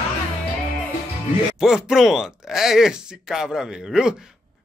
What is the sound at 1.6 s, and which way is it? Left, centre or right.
Speech, centre.